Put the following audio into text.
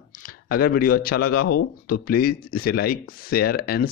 अगर वीडियो अच्छा लगा हो तो प्लीज़ इसे like, share and.